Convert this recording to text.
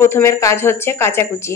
প্রথমের কাজ হচ্ছে কাচাকুচি।